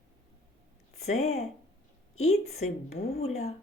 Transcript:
Це і цибуля.